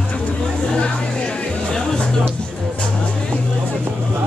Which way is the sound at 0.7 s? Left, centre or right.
Left.